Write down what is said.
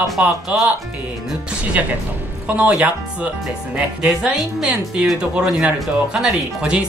パーカー、ヌプシジャケット。この8つですね。デザイン面っていうところになるとかなり個人